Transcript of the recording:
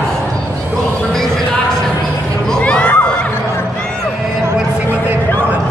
Go for major action. The robot. And let's see what they've got.